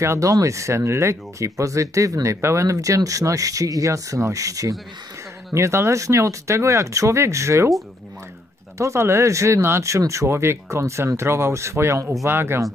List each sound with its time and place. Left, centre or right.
0.0 s speech: right
8.7 s speech: right
12.3 s speech: right